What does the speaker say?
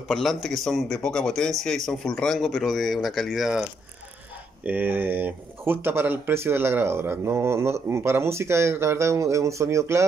Parlantes que son de poca potencia y son full rango, pero de una calidad justa para el precio de la grabadora. No, para música la verdad es un sonido claro.